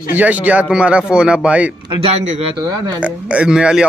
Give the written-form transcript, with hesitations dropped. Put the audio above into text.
यश गया तुम्हारा फोन अब भाई। जाएंगे गया तो नया लिया।